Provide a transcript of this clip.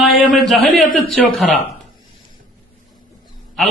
আইয়ামে জাহেলিয়াতের চেয়েও খারাপ।